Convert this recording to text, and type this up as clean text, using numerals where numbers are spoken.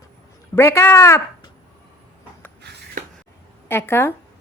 Breakup. একা।